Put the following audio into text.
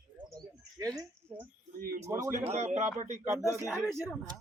ఏది? ఈ ముస్లిం ప్రాపర్టీ కబ్జా.